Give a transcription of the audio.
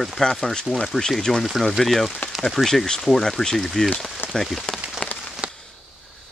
At the Pathfinder School, and I appreciate you joining me for another video. I appreciate your support and I appreciate your views. Thank you.